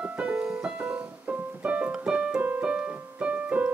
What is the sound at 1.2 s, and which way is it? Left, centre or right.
Piano, right.